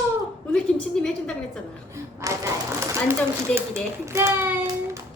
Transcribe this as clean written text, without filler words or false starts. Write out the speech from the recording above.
오늘 김치님 해준다 그랬잖아요. 맞아요. 완전 기대 기대. 짠!